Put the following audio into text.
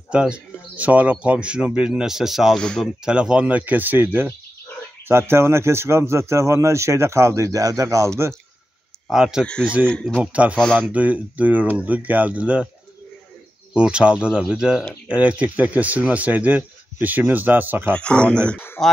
Sonra komşunun birine ses aldırdım. Telefonla kesiydi. Zaten telefona kesik olmasa telefonlar şeyde kaldıydı, evde kaldı. Artık bizi muhtar falan duyuruldu, geldiler. Kurtardılar. Bir de elektrikte kesilmeseydi işimiz daha sakattı. Anladım.